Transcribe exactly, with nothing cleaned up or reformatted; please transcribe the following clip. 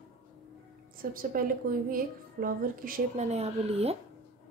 सबसे पहले कोई भी एक फ्लावर की शेप मैंने यहाँ पे ली है।